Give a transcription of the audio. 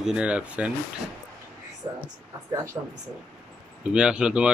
দিনের absent. Sir, আজকে আসলাম তো স্যার। তুমি আসলে তোমার।